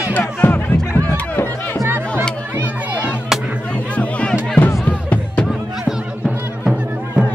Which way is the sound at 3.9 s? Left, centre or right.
Left.